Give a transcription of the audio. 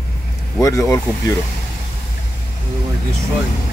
Where is the old computer? We were destroyed.